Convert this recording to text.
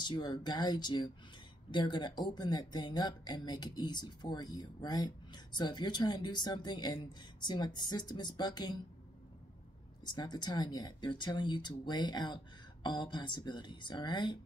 You or guide you, they're going to open that thing up and make it easy for you, right? So if you're trying to do something and seem like the system is bucking, it's not the time yet. They're telling you to weigh out all possibilities, all right?